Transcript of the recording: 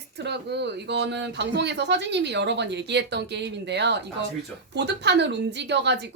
라고 이거는 방송에서 서진님이 여러 번 얘기했던 게임인데요. 이거 아, 재밌죠. 보드판을 움직여가지고.